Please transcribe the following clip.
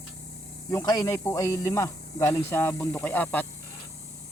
Yung kainay po ay lima, galing sa bundok ay apat.